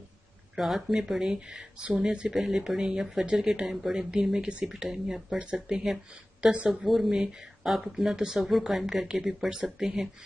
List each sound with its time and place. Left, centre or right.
0.6 s speech: centre
6.7 s speech: centre